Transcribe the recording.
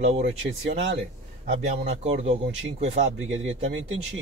Lavoro eccezionale, abbiamo un accordo con 5 fabbriche direttamente in Cina.